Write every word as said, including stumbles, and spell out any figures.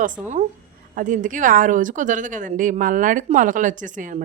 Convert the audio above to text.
కోసం అది ఇందుకు ఆ రోజు కుదరదు కదండి, మళ్ళనాడికి మొలకలు వచ్చేసినాయి అనమాట.